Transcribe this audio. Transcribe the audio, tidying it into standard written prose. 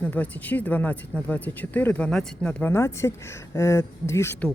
На 26, 12 на 24, 12 на 12, дві штуки.